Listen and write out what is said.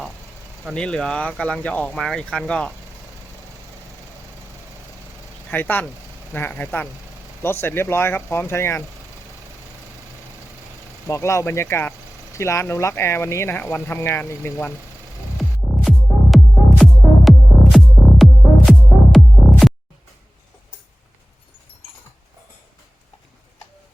ตอนนี้เหลือกำลังจะออกมาอีกคันก็ ไททันนะฮะไททัน รถเสร็จเรียบร้อยครับ พร้อมใช้งาน บอกเล่าบรรยากาศที่ร้านอนุรักษ์แอร์วันนี้นะฮะวันทำงานอีกหนึ่งวัน